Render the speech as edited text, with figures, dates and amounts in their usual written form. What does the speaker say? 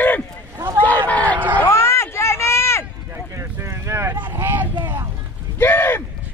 Come on, J-Man! Gotta get her sooner than that. That hand down. Get him!